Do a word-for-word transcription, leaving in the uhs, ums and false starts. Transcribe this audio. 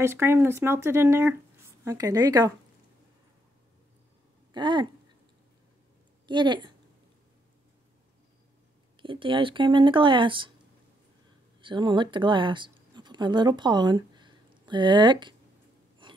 Ice cream that's melted in there? Okay, there you go. Go ahead. Get it. Get the ice cream in the glass. So I'm gonna lick the glass. I'll put my little paw in. Lick.